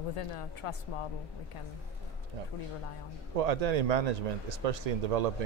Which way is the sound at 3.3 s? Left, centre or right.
Right.